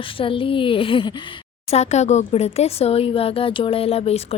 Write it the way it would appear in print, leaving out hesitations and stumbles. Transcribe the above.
ಅಷ್ಟರಲ್ಲಿ ಸಾಕಾಗೋಗ್ಬಿಡುತ್ತೆ. ಸೊ ಇವಾಗ ಜೋಳ ಎಲ್ಲ.